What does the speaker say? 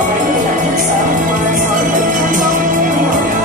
俾未來欣賞幻彩詠香江。